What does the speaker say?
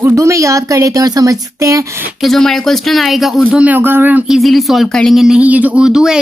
उर्दू में याद कर लेते हैं और समझते हैं कि जो हमारा क्वेश्चन आएगा उर्दू में होगा और हम इजीली सॉल्व कर लेंगे। नहीं, ये जो उर्दू है।